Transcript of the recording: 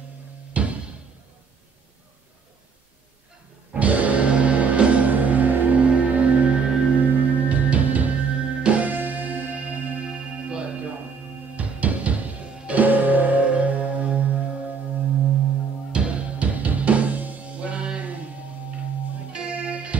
But don't. When I.